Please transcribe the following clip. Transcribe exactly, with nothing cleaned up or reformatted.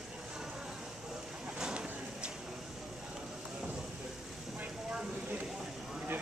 Twenty-four.